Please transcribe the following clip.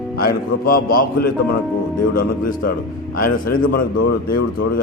ఆయన కృపా బాహుల్యత మనకు దేవుడు అనుగ్రహిస్తాడు. ఆయన సన్నిధి మనకు దేవుడు తోడుగా.